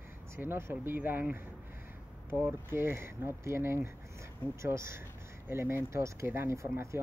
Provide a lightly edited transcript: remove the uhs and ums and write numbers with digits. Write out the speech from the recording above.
Se nos olvidan porque no tienen muchos elementos que dan información.